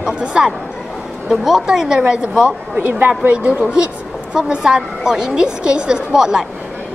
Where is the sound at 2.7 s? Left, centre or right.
Right.